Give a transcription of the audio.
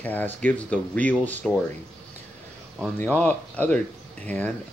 Cast gives the real story. On the other hand,